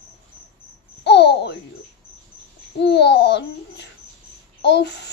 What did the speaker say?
I want a.